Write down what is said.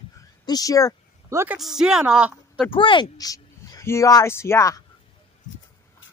This year, look at Santa, the Grinch. You guys, yeah.